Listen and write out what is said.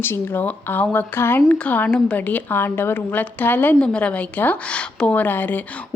செஞ்சீங்களோ அவங்க கண் காணும்படி ஆண்டவர் உங்களை தலை நிமிர வைக்க போகிறாரு.